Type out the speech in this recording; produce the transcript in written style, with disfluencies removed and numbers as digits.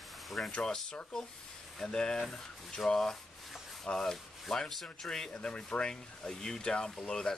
We're going to draw a circle, and then we draw a line of symmetry, and then we bring a U down below that.